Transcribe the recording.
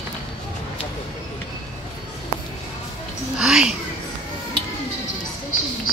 Ay.